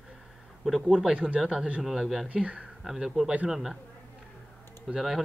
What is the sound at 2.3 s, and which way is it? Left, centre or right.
Speech, centre.